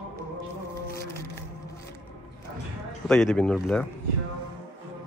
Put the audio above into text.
Bu da 7000 ruble.